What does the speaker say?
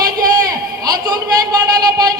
पाहिजे, अजून वेग वाढायला पाहिजे.